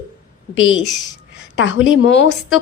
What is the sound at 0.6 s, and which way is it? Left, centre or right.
A woman's voice, left.